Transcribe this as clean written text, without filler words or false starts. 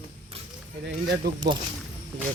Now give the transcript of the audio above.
এটা ইন্ডিয়া ঢুকবো।